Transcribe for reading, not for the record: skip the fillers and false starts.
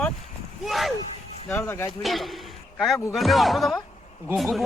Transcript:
ચાલો તો ગાય છોડી આલો. કાકા, ગૂગલ પે વાપરો તમે? ગૂગલ.